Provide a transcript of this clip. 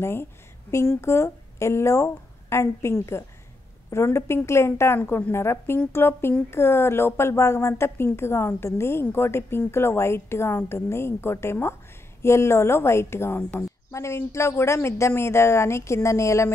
Pink, yellow and pink. రెండు పింక్లు ఏంటో అనుకుంటున్నారా? పింక్లో పింక్ లోపల భాగం అంతా పింక్గా ఉంటుంది, ఇంకోటి పింక్లో వైట్గా ఉంటుంది, ఇంకోటేమో ఎల్లోలో వైట్గా ఉంటుంది. మనం ఇంట్లో కూడా మిద్దె మీద కానీ కింద నేల.